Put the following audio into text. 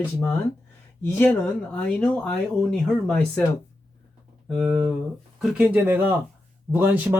알지만 이제는 I know I only hurt myself. 그렇게 이제 내가 무관심한.